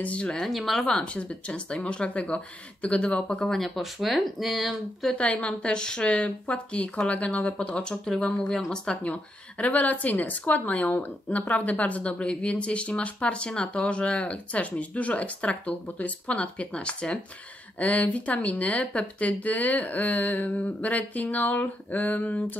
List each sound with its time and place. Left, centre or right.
0.0 s speech: centre
0.4 s speech: centre
5.1 s speech: centre
9.0 s speech: left